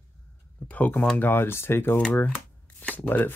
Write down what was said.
The Pokemon god just take over. Just let it